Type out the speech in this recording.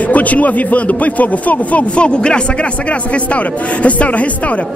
Continua avivando, põe fogo, fogo, fogo, fogo, graça, graça, graça, restaura, restaura, restaura.